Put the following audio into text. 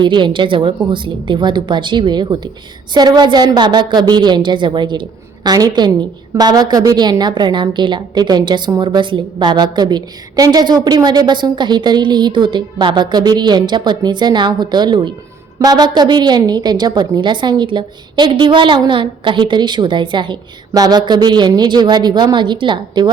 यांच्या जवळ पोहोचले तेव्हा दुपारची वेळ होती. सर्वजण बाबा कबीर यांच्या जवळ गेले आणि त्यांनी बाबा कबीर यांना प्रणाम केला. ते त्यांच्यासमोर बसले. बाबा कबीर त्यांच्या झोपडीमध्ये बसून काहीतरी लिहित होते. बाबा कबीर यांच्या पत्नीचं नाव होतं लोई. बाबा कबीर यांनी त्यांच्या पत्नीला सांगितलं, एक दिवा लावून आण, काहीतरी शोधायचं आहे. बाबा कबीर यांनी जेव्हा दिवा मागितला तेव्हा